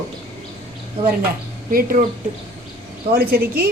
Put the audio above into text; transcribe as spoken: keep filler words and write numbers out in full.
இங்க பாருங்க, பீட்ரூட் தோல் செதுக்கி.